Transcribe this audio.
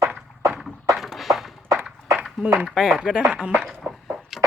18,000ก็ได้ค่ะเอามา